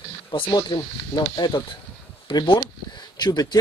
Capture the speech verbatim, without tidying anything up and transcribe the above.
Посмотрим на этот прибор. Чудо.